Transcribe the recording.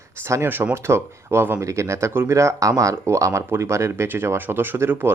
স্থানীয় সমর্থক ও আওয়ামী লীগের নেতাকর্মীরা আমার ও আমার পরিবারের বেঁচে যাওয়া সদস্যদের উপর।